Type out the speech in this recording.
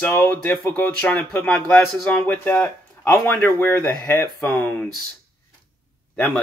So difficult trying to put my glasses on with that. I wonder where the headphones, that must